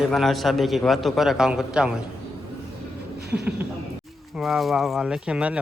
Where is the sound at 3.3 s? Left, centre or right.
Right.